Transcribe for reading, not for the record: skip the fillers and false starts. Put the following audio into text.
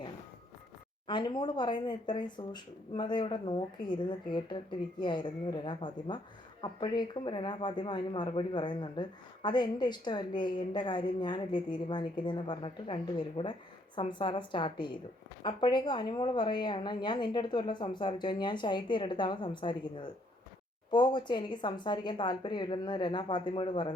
അനുമോള് പറയുന്ന ഇത്രയും സൂക്ഷ്മതയോടെ നോക്കിയിരുന്ന് കേട്ടിട്ടിരിക്കുകയായിരുന്നു രന ഫാത്തിമ. അപ്പോഴേക്കും രന ഫാത്തിമ അതിന് മറുപടി പറയുന്നുണ്ട്, അത് എന്റെ ഇഷ്ടമല്ലേ, എന്റെ കാര്യം ഞാനല്ലേ തീരുമാനിക്കുന്നതെന്ന് പറഞ്ഞിട്ട് രണ്ടുപേരും കൂടെ സംസാരം സ്റ്റാർട്ട് ചെയ്തു. അപ്പോഴേക്കും അനുമോള് പറയുകയാണ്, ഞാൻ നിന്റെ അടുത്ത് വല്ലതും സംസാരിച്ചോ? ഞാൻ ശൈത്യയുടെ അടുത്താണ് സംസാരിക്കുന്നത്. പോ കൊച്ചെ, എനിക്ക് സംസാരിക്കാൻ താല്പര്യമില്ലെന്ന് രന ഫാത്തിമയോട് പറയുന്നു.